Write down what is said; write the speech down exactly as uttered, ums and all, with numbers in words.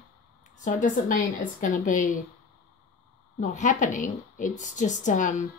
So it doesn't mean it's gonna be not happening. It's just, um,